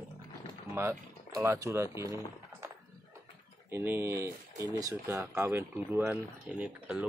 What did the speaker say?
Melaju lagi ini. Ini sudah kawin duluan, ini belum.